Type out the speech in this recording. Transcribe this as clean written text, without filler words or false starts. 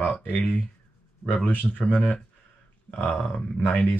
About 80 revolutions per minute, 90,